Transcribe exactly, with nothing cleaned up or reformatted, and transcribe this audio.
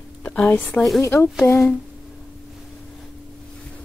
The eyes slightly open.